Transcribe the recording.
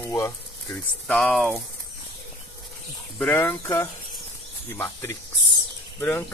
Lua, Cristal, Branca e Matrix. Branca.